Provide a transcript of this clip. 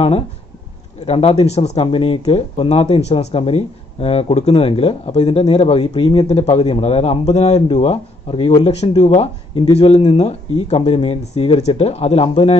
ആണ് രണ്ടാമത്തെ ഇൻഷുറൻസ് കമ്പനിക്ക് ഒന്നാമത്തെ ഇൻഷുറൻസ് കമ്പനി കൊടുക്കുന്നതെങ്കിൽ, അപ്പോൾ ഇതിന്റെ നേരെ പകുതി, ഈ പ്രീമിയത്തിന്റെ പകുതി നമ്മൾ, അതായത് 50,000 രൂപ അവർക്ക് ഈ 1 ലക്ഷം രൂപ ഇൻഡിവിജ്വലിൽ നിന്ന് ഈ കമ്പനി സ്വീകരിച്ചിട്ട് അതിൽ 50,000.